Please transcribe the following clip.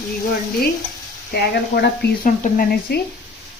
ఇగోండి తేగలు కూడా పీసు ఉంటుందనేసి.